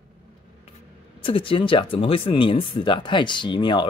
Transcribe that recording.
这个肩甲怎么会是碾死的啊？太奇妙了。